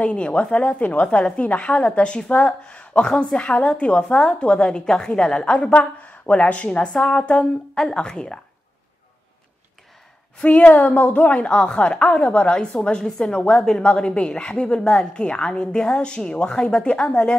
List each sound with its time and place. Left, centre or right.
0.0 s a woman's voice: left
10.4 s a woman's voice: left